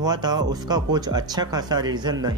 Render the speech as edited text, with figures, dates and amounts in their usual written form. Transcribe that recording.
हुआ था उसका कुछ अच्छा खासा रीजन नहीं।